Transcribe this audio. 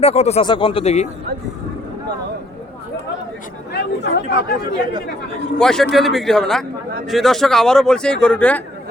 কত চাচা কোন তো দেখি? 65 হলে বিক্রি হবে না। সেই দর্শক আবারও বলছে এই গরুটা।